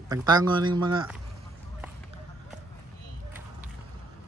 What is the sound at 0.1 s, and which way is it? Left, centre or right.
Speech, centre.